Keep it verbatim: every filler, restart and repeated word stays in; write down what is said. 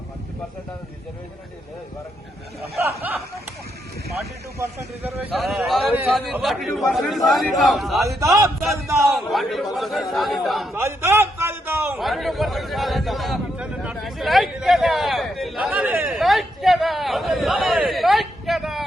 Forty percent reservation అంటే లేదు వరకు. Forty two percent reservation. సాధిద్దాం, సాధిద్దాం, సాధిద్దాం, సాధిద్దాం, సాధిద్దాం. ఐక్యత, ఐక్యత, ఐక్యత.